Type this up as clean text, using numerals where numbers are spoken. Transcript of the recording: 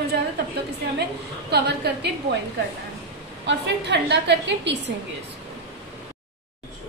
हो जाता है तब तक इसे हमें कवर करके बॉईल करना है और फिर ठंडा करके पीसेंगे इसको।